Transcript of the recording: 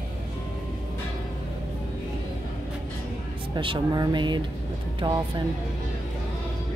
Special mermaid with a dolphin.